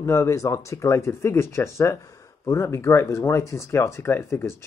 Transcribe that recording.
Know if it's an articulated figures chess set, but wouldn't that be great if there's 1/18 scale articulated figures?